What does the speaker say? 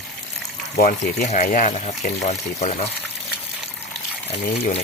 บอนสีที่หายากนะครับ เป็นบอนสีโบราณเนาะ อันนี้อยู่ใน